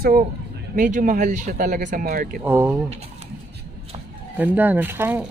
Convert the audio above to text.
So, medyo mahal siya talaga sa market. Oh. Ganda na. Tsaka